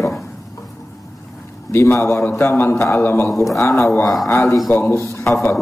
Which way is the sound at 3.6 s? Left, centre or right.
Left.